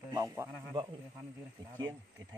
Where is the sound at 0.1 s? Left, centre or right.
Centre.